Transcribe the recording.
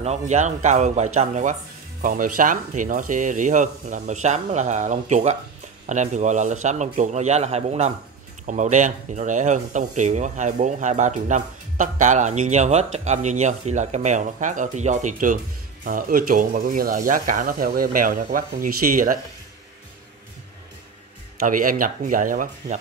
Nó cũng giá nó cũng cao hơn vài trăm nha các bác. Còn mèo xám thì nó sẽ rẻ hơn, là mèo xám là lông chuột á, anh em thì gọi là xám lông chuột, nó giá là 245. Còn mèo đen thì nó rẻ hơn tới 1 triệu, 24, 23 triệu 5. Tất cả là như nhau hết, chất âm như nhau, chỉ là cái mèo nó khác ở thì do thị trường ưa chuộng và cũng như là giá cả nó theo cái mèo nha các bác, cũng như si rồi đấy. Tại vì em nhập cũng vậy nha bác, nhập.